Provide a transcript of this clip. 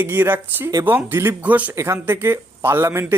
এগিয়ে রাখছি এবং দিলীপ ঘোষ এখান থেকে পার্লামেন্টে।